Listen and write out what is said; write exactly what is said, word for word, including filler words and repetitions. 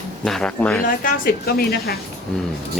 น่ารักมาก มีร้อยเก้าสิบก็มีนะคะ อืม